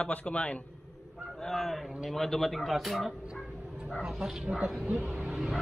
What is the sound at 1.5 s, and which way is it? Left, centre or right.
A man's voice, centre.